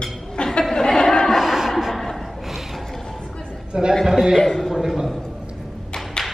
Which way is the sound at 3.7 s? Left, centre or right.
Right.